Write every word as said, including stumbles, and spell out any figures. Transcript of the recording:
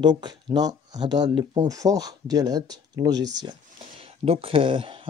Donc هنا هذا les points forts ديال هاد ال logiciel. Donc.